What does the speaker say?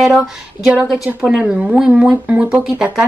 Pero yo lo que he hecho es ponerme muy, muy, muy poquita cantidad.